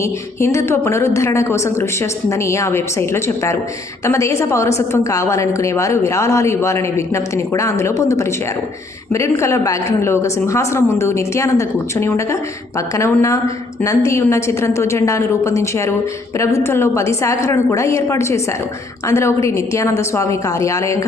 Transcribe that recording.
హిందుత్వ పునరుద్ధరణ కోసం కృషి చేస్తుందని ఆ వెబ్సైట్లో చెప్పారు. తమ దేశ పౌరసత్వం కావాలనుకునే వారు విరాళాలు ఇవ్వాలనే విజ్ఞప్తిని కూడా అందులో పొందుపరిచారు. మెరూన్ కలర్ బ్యాక్గ్రౌండ్లో ఒక సింహాసనం ముందు నిత్యానంద కూర్చొని ఉండగా పక్కన ఉన్న నంది ఉన్న చిత్రంతో జెండాను రూపొందించారు. ప్రభుత్వంలో 10 శాఖలను కూడా ఏర్పాటు చేశారు. అందులో ఒకటి నిత్యానంద స్వామి కార్యాలయం.